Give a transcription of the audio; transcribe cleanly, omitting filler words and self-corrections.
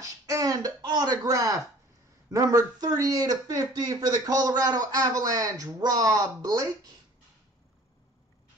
And autograph, number 38 of 50 for the Colorado Avalanche, Rob Blake.